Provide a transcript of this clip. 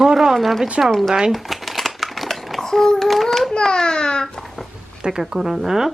Korona, wyciągaj. Korona. Taka korona.